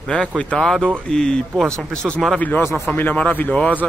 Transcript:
né? Coitado. E, porra, são pessoas maravilhosas, uma família maravilhosa.